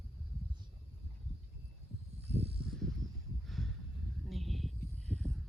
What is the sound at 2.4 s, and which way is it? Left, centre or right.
Snake, right.